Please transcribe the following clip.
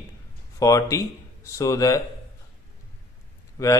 40. So the